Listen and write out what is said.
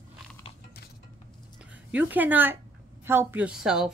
You cannot help yourself.